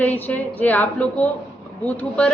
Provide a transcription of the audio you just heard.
રહી છે, જે આપ લોકો બૂથ ઉપર.